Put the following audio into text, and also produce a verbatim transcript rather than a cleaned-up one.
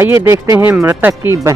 आइए देखते हैं मृतक की बहन।